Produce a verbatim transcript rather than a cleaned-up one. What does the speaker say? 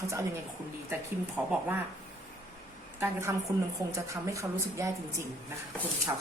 เขาจะเอายังไงกับคุณดี แต่คิมขอบอกว่า การกระทำคุณมันคงจะทำให้เขารู้สึกแย่จริง ๆ นะคะ คนชาว